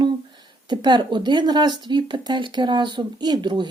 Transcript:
Тепер один раз дві петельки разом і другий.